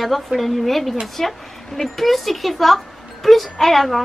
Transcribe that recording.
D'abord, faut l'allumer, bien sûr. Mais plus tu cries fort, plus elle avance.